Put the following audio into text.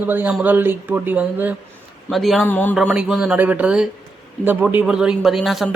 பார்த்தீங்கன்னா முதல் லீக் போட்டி வந்து மதியானம் 3:30 மணிக்கு வந்து நடைபெற்றது. இந்த போட்டியை பொறுத்த வரைக்கும் பார்த்தீங்கன்னா.